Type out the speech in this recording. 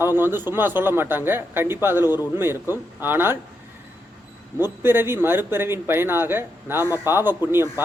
அவங்க வந்து சும்மா சொல்ல மாட்டாங்க, கண்டிப்பாக அதில் ஒரு உண்மை இருக்கும். ஆனால் முற்பிறவி மறுபிறவின் பயனாக நாம் பாவ புண்ணியம்.